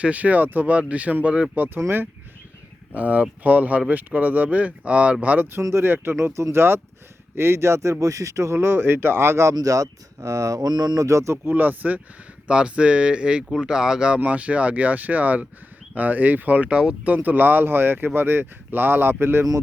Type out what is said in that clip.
শেষে অথবা ডিসেম্বরের প্রথমে ফল হারভেস্ট করা যাবে। আর ভারত সুন্দরী একটা নতুন জাত। এই জাতের বৈশিষ্ট্য হলো এটা আগাম জাত। অন্য অন্য যত কুল আছে তার চেয়ে এই কুলটা আগাম আসে, আগে আসে। আর এই ফলটা অত্যন্ত লাল হয়, একেবারে লাল আপেলের মতো।